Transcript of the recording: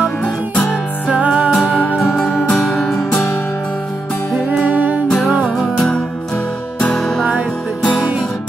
The inside, in your eyes, light the heat.